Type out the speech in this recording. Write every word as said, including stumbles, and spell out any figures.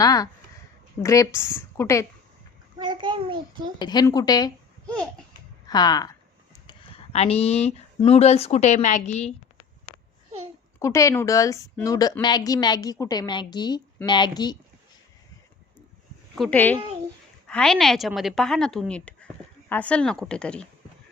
हा, ग्रेप्स कुठे आहेत? मला काय माहिती. हेन कुठे? हे. हा, आणि नूडल्स कुठे? मॅगी. हे. कुठे नूडल्स? नूड मॅगी मॅगी कुठे? मॅगी, मॅगी कुठे? नाही. आहे ना याच्यामध्ये, पहा ना तू नीट, असेल ना कुठेतरी.